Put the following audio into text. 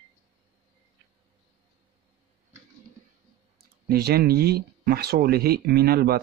لجني محصوله من البطاطا.